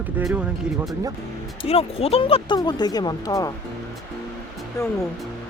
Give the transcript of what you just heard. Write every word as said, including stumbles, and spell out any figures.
이렇게 내려오는 길이거든요. 이런 고동 같은 건 되게 많다. 이런 거.